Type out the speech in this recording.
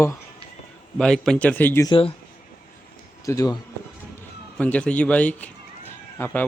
Bike puncture થઈ ગયું છે. તો જુઓ, પંચર થઈ ગયું બાઇક આપણા.